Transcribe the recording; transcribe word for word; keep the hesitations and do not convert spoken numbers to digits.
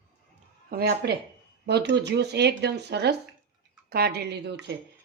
હવે આપણે બધું જ્યુસ એકદમ સરસ કાઢી લીધું છે.